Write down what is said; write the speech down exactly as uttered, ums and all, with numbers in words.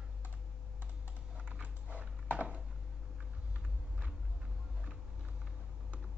(no speech)